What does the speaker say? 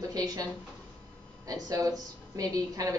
Duplication. And so it's maybe kind of a